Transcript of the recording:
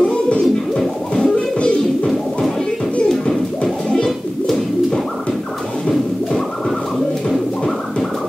(no speech)